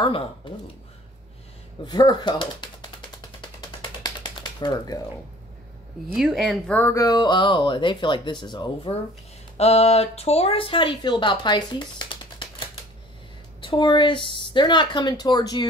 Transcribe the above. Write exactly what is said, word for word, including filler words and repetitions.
Karma. Ooh. Virgo. Virgo. You and Virgo, oh, they feel like this is over. Uh, Taurus, how do you feel about Pisces? Taurus, they're not coming towards you.